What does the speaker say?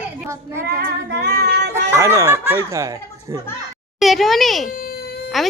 খায় না, কই খায়? জেঠুমনি, আমি।